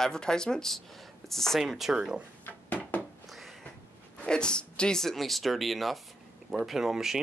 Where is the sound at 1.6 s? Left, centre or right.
Centre.